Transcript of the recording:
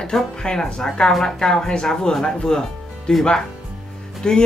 Thấp hay là giá cao lại cao hay giá vừa lại vừa, tùy bạn. Tuy nhiên.